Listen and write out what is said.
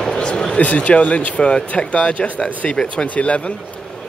This is Joe Lynch for Tech Digest at CeBIT 2011.